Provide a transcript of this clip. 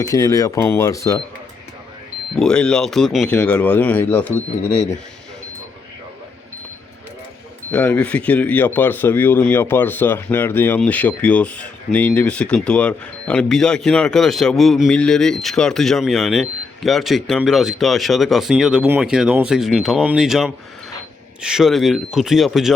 Makineyle yapan varsa. Bu 56'lık makine galiba, değil mi? 56'lık mıydı neydi? Yani bir fikir yaparsa, bir yorum yaparsa, nerede yanlış yapıyoruz, neyinde bir sıkıntı var. Hani bir dahakine arkadaşlar bu milleri çıkartacağım yani. Gerçekten birazcık daha aşağıda kalsın ya da bu makinede 18 gün tamamlayacağım. Şöyle bir kutu yapacağım.